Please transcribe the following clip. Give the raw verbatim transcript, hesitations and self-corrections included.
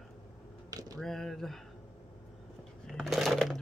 Red and